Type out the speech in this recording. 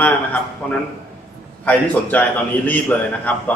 มากนะครับ เพราะฉะนั้น ใครที่สนใจตอนนี้รีบเลยนะครับตอน